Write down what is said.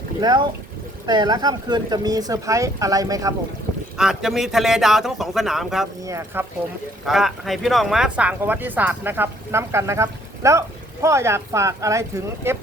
แล้วแต่ละค่ำคืนจะมีเซอร์ไพรส์อะไรไหมครับผม อาจจะมีทะเลดาวทั้งสองสนามครับ เนี่ยครับผม ครับ ก็ให้พี่น้องมาสร้างประวัติศาสตร์นะครับน้ำกันนะครับ แล้วพ่ออยากฝากอะไรถึง